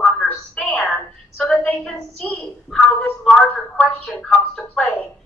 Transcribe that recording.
Understand so that they can see how this larger question comes to play.